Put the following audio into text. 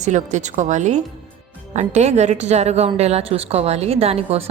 తెచ్చుకోవాలి. అంటే గరిటె జారుగా ఉండేలా చూసుకోవాలి. దానికోసం.